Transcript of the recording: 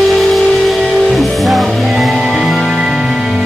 Help me.